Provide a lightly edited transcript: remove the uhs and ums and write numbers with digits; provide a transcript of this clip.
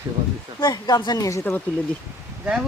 গামছা নিয়ে এসে তারপর তুলে দি।